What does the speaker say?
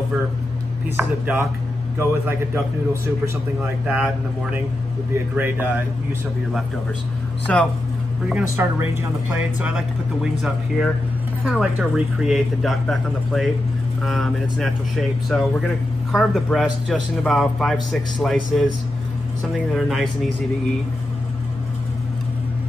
Over pieces of duck, go with like a duck noodle soup or something like that in the morning would be a great use of your leftovers. So we're gonna start arranging on the plate. So I like to put the wings up here. I kind of like to recreate the duck back on the plate in its natural shape. So we're gonna carve the breast just in about 5-6 slices, something that are nice and easy to eat.